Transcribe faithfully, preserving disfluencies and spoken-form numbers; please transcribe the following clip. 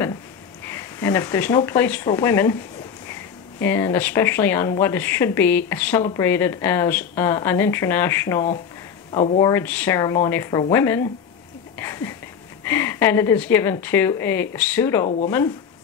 And if there's no place for women, and especially on what is, should be celebrated as uh, an international awards ceremony for women, and it is given to a pseudo-woman.